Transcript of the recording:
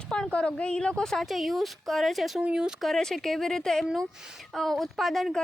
પણ કરો કે એ લોકો સાચે યુઝ કરે છે, શું યુઝ કરે છે, કેવી રીતે એમનું ઉત્પાદન.